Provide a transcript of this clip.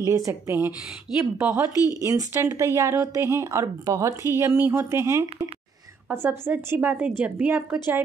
ले सकते हैं। ये बहुत ही इंस्टेंट तैयार होते हैं और बहुत ही यम्मी होते हैं। और सबसे अच्छी बात है, जब भी आपको चाय